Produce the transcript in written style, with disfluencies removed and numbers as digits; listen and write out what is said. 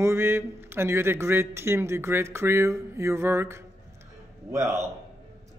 Movie, and you had a great team, the great crew, your work. Well,